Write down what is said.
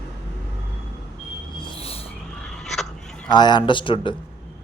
I understood.